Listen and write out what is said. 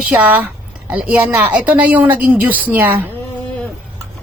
Siya. Yan na. Ito na yung naging juice niya.